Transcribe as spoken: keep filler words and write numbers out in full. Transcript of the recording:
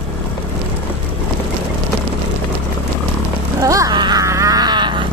Ah!